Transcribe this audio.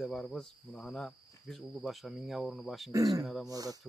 Барбыз. Муна гьана биз уллу башгъа Мингавурну башын гесген адамлар да тюгюл.